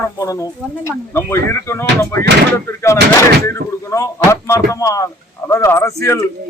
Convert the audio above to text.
பண்ணணும், நம்ம இருக்கணும், நம்ம இருப்பிடத்திற்கான வேலையை செய்து கொடுக்கணும். ஆத்மார்த்தமா, அதாவது அரசியல்.